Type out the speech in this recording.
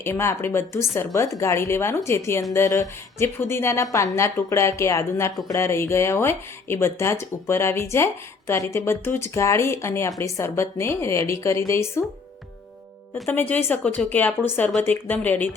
એમાં આપણે બધું શરબત ગાળી લેવાનું, જેથી અંદર જે ફુદીનાના પાનના ટુકડા કે આદુના ટુકડા રહી ગયા હોય એ બધા જ ઉપર આવી જાય. તો આ રીતે બધું જ ગાળી અને આપણે શરબતને રેડી કરી દઈશું. તો તમે જોઈ શકો છો કે આપણું શરબત એકદમ રેડી.